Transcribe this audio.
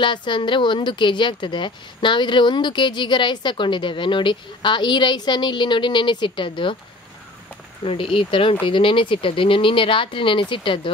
Glass ಅಂದ್ರೆ 1 kg ಆಗ್ತದೆ. ನಾವಿದ್ರೆ 1 kg ಈಗ ರೈಸ್ ತಕೊಂಡಿದ್ದೇವೆ ನೋಡಿ. ಈ ರೈಸನ್ನು ಇಲ್ಲಿ ನೋಡಿ ನೆನೆಸಿಟ್ಟದ್ದು ನೋಡಿ, ಈ ತರ ಉಂಟು. ಇದು ನೆನೆಸಿಟ್ಟದ್ದು, ಇನ್ನು ನಿನ್ನೆ ರಾತ್ರಿ ನೆನೆಸಿಟ್ಟದ್ದು.